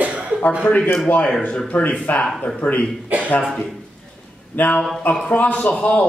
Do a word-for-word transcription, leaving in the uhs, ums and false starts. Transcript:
are pretty good wires. They're pretty fat, they're pretty hefty. Now, across the hall,